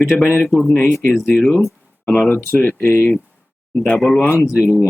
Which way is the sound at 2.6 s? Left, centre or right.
Left.